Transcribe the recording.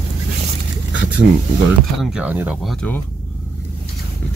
같은 걸 타는 게 아니라고 하죠.